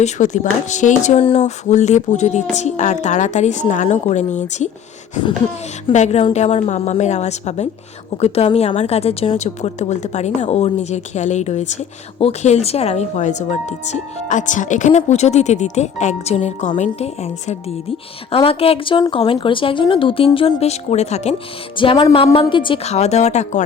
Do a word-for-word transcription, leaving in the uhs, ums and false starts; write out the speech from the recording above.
বৃহস্পতিবার, সেই জন্য ফুল দিয়ে পুজো দিচ্ছি আর তাড়াতাড়ি স্নানও করে নিয়েছি। ব্যাকগ্রাউন্ডে আমার মাম্মামের আওয়াজ পাবেন। ওকে তো আমি আমার কাজের জন্য চুপ করতে বলতে পারি না, ওর নিজের খেয়ালেই রয়েছে, ও খেলছে আর আমি ভয়েস ওভার দিচ্ছি। আচ্ছা, এখানে পুজো দিতে দিতে একজনের কমেন্টে অ্যান্সার দিয়ে দিই। আমাকে একজন কমেন্ট করেছে, একজন না দু তিনজন বেশ করে থাকেন, যে আমার মাম্মামকে যে খাওয়া দাওয়াটা করা।